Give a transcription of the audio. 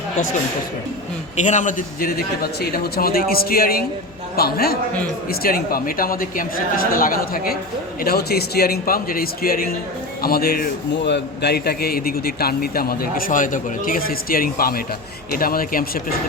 Pause করেন, pause করেন। এখানে আমরা যেটা দেখতে পাচ্ছি, এটা হচ্ছে আমাদের স্টিয়ারিং পাম্প। হ্যাঁ, স্টিয়ারিং পাম্প। এটা আমাদের ক্যাম্পশ্যাফটের সাথে লাগানো থাকে। এটা হচ্ছে স্টিয়ারিং পাম্প, যেটা স্টিয়ারিং আমাদের গাড়িটাকে এদিক ওদিক টার্ন নিতে আমাদেরকে সহায়তা করে, ঠিক আছে? স্টিয়ারিং পাম্প এটা আমাদের ক্যাম্পশ্যাফটের সাথে।